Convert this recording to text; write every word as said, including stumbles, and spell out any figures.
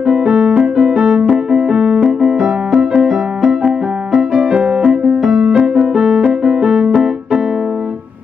(no speech)